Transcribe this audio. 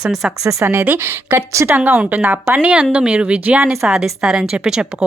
Success అనేది ఖచ్చితంగా ఉంటుంది. ఆ పని అందు మీరు విజయాన్ని సాధిస్తారని చెప్పి చెప్పుకో.